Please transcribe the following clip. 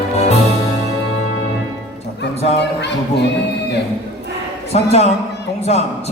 자, 동상 두 분. 네. 상장 동상.